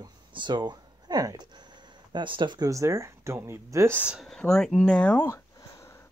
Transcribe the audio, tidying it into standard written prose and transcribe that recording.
So, alright. That stuff goes there. Don't need this right now.